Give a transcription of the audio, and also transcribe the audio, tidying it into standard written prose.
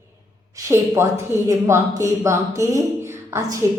সেই পথের বাঁকে বাঁকে আছে।